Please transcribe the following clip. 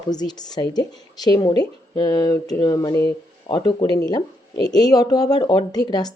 Opposite সাইডে, সেই মোড়ে মানে অটো করে নিলাম। এই অটো আবার অর্ধেক রাস্তা।